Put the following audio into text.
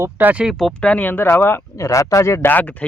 પોપટા છે, એ પોપટાની અંદર આવા રાતા જે ડાઘ થઈ.